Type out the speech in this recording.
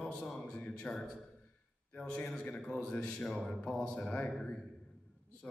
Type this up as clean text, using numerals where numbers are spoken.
12 songs in your charts. Del Shannon's going to close this show, and Paul said, I agree. So.